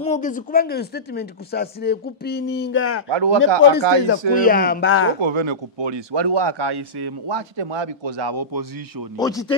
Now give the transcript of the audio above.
Mwogezi, kubanga eyo statement, Kusaasira, ekupiininga ne poliisi teyinza kuyamba. Sooka ove ne ku poliisi, waliwo akayiseemu. Waki temwabikoze aba opposition?